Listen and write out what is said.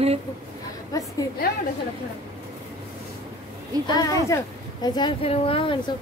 પછી લેવા થોડા થોડા. ઈ તો આ જો, ચાર ફેરે હું આવું ને.